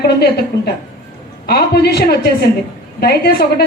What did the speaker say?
ఎక్కడ ఉందో ఎత్తుక్కుంటా. ఆ పొజిషన్ వచ్చేసింది. దయచేసి ఒకటే.